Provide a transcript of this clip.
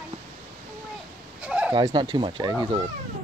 Guys, not too much, eh? He's old.